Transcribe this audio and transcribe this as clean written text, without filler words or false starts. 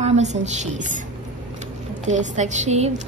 Parmesan cheese. It is like shaved.